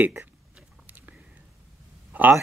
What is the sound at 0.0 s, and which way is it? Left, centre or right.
Speech, right.